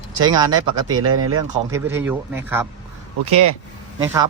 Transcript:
ใช้งานได้ปกติเลยในเรื่องของเทปวิทยุนะครับ โอเคนะครับ